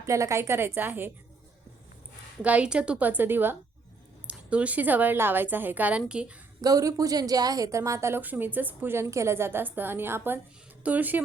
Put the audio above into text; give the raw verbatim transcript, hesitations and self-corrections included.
आपल्याला काय करायचं आहे, गाईच्या तुपाचा दिवा तुळशीजवळ लावायचा आहे, कारण की गौरीपूजन जे आहे तर माता लक्ष्मीचंच पूजन केलं जात असतं आणि आपण तुळशी.